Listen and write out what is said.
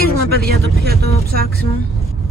Έχουμε, παιδιά, το ψάξιμο.